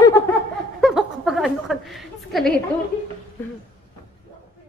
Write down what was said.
Kapag ano ka, escalator.